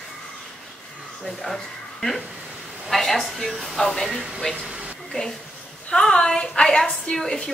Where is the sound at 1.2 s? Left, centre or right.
Centre.